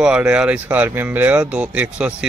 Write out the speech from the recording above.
8000 इसका RPM मिलेगा, 180।